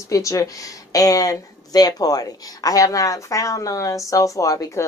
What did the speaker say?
Picture and that party. I have not found none so far because.